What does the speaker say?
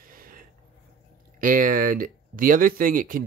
And the other thing it can